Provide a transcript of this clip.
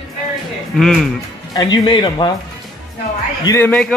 Very good. And you made them, huh? No, I didn't. You didn't make them?